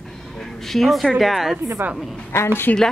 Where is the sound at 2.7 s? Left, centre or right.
Left.